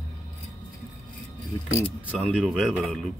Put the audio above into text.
You can sound a little bit, but look.